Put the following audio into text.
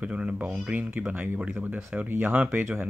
जो उन्होंने बाउंड्री इनकी बनाई हुई बड़ी ज़बरदस्त है। और यहाँ पे जो है।